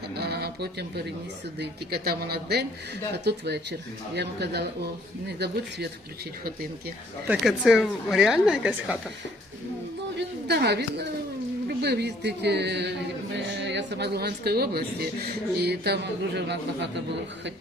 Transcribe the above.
А потім переніс сюди. Тільки там у нас день, а тут вечір. Я йому казала: "О, не забудь світ включити в хатинки". Так, а це реальна якась хата? Ну, він, да, він любив їздити. Я сама з Луганської області, і там дуже у нас багато було.